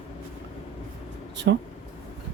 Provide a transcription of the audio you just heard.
그렇죠?